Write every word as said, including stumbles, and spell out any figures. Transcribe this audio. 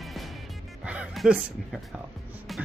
This in their house.